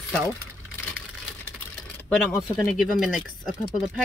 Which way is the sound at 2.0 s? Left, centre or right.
Centre.